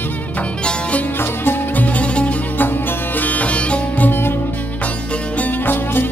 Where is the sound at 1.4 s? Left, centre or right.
Left.